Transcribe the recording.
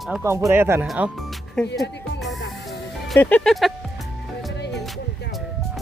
เอากล้องผู้ใดอะท่านนะเอา ดีนะที่กล้องเราดับก่อน เลยไม่ได้เห็นก้นเจ้า